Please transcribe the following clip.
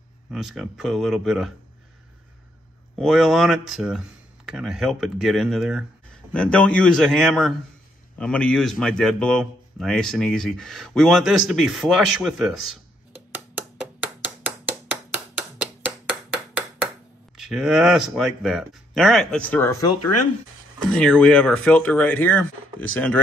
I'm just going to put a little bit of oil on it to kind of help it get into there. Then don't use a hammer. I'm going to use my dead blow. Nice and easy. We want this to be flush with this. Just like that. All right, let's throw our filter in. Here we have our filter right here. This end